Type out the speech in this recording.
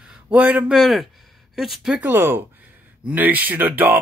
Wait a minute! It's Piccolo! Nation of